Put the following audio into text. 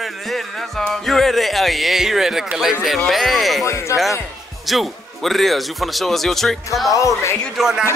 That's all. You ready? Oh yeah, you ready to collect that bag, huh? Jew, what it is? You finna show us your trick? Come on, man. You doing that?